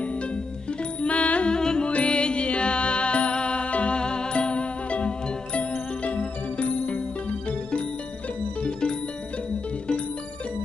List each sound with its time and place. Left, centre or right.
1.0 s music: left
1.5 s music: centre
1.9 s music: left